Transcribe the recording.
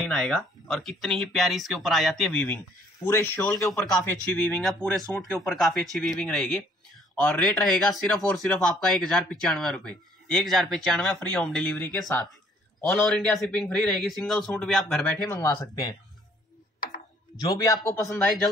आएगा और कितनी ही प्यारी इसके ऊपर आ जाती है वीविंग। पूरे शॉल के ऊपर काफी अच्छी वीविंग है, पूरे सूट के ऊपर काफी अच्छी वीविंग रहेगी। और रेट रहेगा सिर्फ और सिर्फ आपका 1095 रुपए, 1095 free home delivery के साथ। All over India shipping free रहेगी। सिंगल सूट भी आप घर बैठे मंगवा सकते हैं। जो भी आपको पसंद आए जल्द।